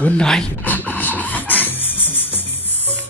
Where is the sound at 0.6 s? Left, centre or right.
Left.